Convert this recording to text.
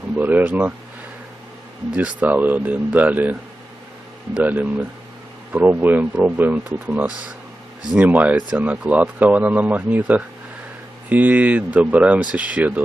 Обережно. Дістали один. Далі ми пробуємо, пробуємо. Тут у нас знімається накладка, вона на магнітах. І добираємося ще до.